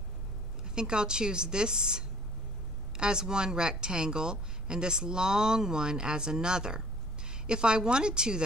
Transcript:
I think I'll choose this as one rectangle and this long one as another. If I wanted to,